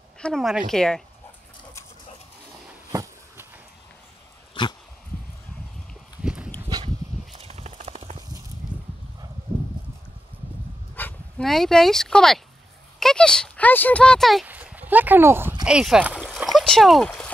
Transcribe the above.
Ga nog maar een keer. Nee, beest, kom maar. Kijk eens, hij is in het water. Lekker nog, even. Goed zo.